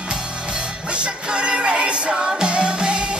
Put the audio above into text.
Wish I could erase your memory.